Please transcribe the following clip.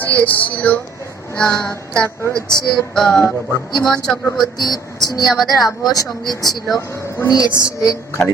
এসেছিল, তারপর হচ্ছে ইমন চক্রবর্তী, যিনি আমাদের আবহাওয়া সঙ্গীত ছিল, উনি এসেছিলেন।